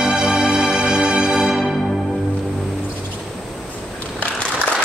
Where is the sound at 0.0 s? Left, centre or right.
Right.